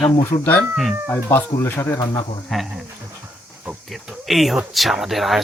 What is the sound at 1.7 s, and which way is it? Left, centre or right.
Speech, left.